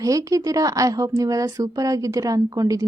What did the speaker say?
ಹೇಗಿದ್ದೀರಾ? I hope ನೀವೆಲ್ಲ super ಆಗಿದ್ದೀರಾ ಅಂದ್ಕೊಂಡಿದ್ದೀನಿ.